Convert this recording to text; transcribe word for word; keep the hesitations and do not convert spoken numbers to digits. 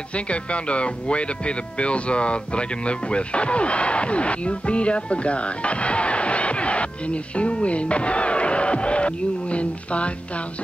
I think I found a way to pay the bills uh, that I can live with. You beat up a guy, and if you win, you win five thousand.